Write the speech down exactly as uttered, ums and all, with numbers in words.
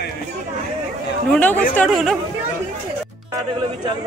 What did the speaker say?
ढूंढो कुछ तो ढूंढो।